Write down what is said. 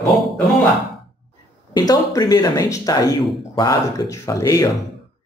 Bom? Então vamos lá. Então, primeiramente, está aí o quadro que eu te falei, ó.